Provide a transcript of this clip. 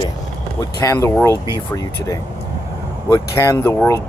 What can the world be for you today? What can the world